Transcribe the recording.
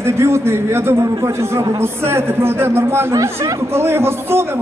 Дебютний, я думаю, ми потім зробимо сет і проведемо нормальну вечірку, коли його сунемо.